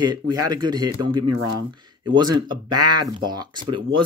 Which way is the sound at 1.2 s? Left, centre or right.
Right.